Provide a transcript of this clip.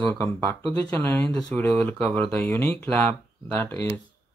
Welcome back to the channel. In this video we'll cover the unique lab, that is